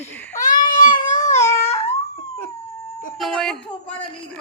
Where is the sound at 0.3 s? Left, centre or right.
Left.